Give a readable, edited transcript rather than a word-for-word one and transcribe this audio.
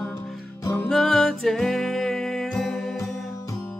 From the day.